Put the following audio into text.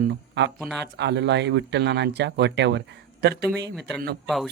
आपण आज आलेलो आहे विठ्ठल नानांच्या गोट्यावर. तर तुम्ही मित्रांनो पाहू.